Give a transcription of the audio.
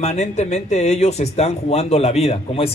Permanentemente ellos están jugando la vida, como es.